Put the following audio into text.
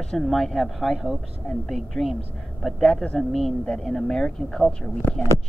Person might have high hopes and big dreams, but that doesn't mean that in American culture we can't achieve.